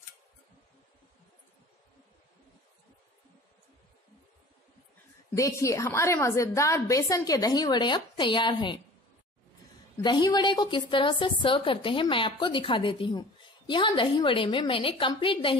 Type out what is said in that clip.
देखिए हमारे मजेदार बेसन के दही वड़े अब तैयार हैं। दही वड़े को किस तरह से सर्व करते हैं मैं आपको दिखा देती हूँ। यहाँ दही वड़े में मैंने कंप्लीट दही